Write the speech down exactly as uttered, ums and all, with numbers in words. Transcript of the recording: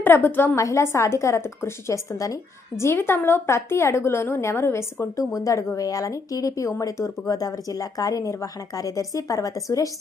ప్రభుత్వం మహిళా సాధికారతకు కృషి చేస్తుందని, జీవితంలో ప్రతి అడుగులోనూ నెమరు వేసుకుంటూ ముందడుగు వేయాలని టీడీపీ ఉమ్మడి తూర్పుగోదావరి జిల్లా కార్యనిర్వహణ కార్యదర్శి పర్వత సురేష్.